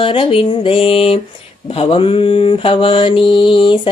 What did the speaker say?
भवं भवानी।